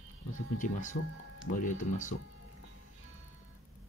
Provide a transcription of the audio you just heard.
Masa kunci masuk, baru dia termasuk.